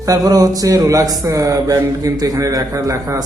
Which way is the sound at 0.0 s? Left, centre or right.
Right.